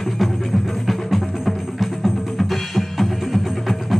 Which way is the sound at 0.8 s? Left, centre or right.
Centre.